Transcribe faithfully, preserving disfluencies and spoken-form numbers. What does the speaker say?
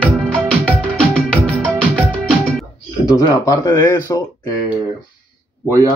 Entonces, aparte de eso, eh, voy a